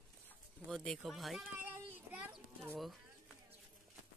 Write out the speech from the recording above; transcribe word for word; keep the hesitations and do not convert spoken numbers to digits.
वो देखो भाई, वो।